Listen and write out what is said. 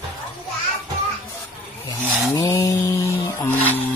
Yang ini.